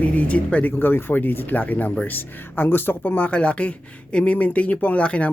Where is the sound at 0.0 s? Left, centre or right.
Left.